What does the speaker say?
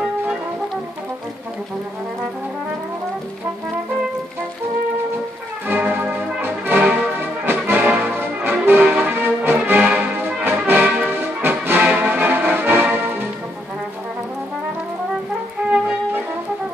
(no speech)